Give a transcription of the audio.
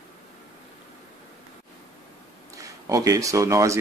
Okay, so now as